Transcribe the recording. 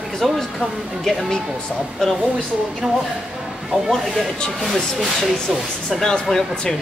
Because I always come and get a meatball sub, and I've always thought, you know what? I want to get a chicken with sweet chili sauce, so now's my opportunity.